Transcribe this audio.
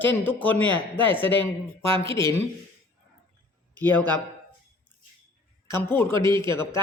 เช่นทุกคนเนี่ยได้แสดงความคิดเห็น เกี่ยวกับ คำพูดก็ดีเกี่ยวกับ